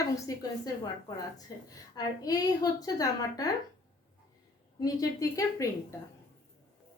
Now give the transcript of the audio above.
এবং সিকোয়েন্সের ওয়ার্ক করা আছে। আর এই হচ্ছে জামাটার নিচের দিকে প্রিন্টটা।